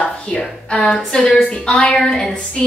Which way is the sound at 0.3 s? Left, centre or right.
Left.